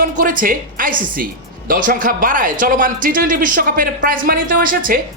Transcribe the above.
করেছে আইসিসি। দল সংখ্যা বাড়ায় চলমান টি-20 বিশ্বকাপের প্রাইজ মানিতেও এসেছে।